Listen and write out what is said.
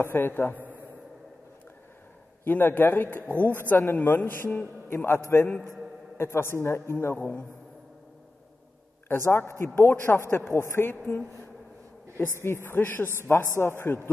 Väter. Jener Gerrig ruft seinen Mönchen im Advent etwas in Erinnerung. Er sagt, die Botschaft der Propheten ist wie frisches Wasser für